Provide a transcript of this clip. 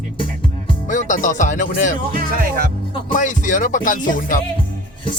ไม่ต้องตัดต่อสายนะคุณเทพ ใช่ครับ ไม่เสียรับประกันศูนย์ครับ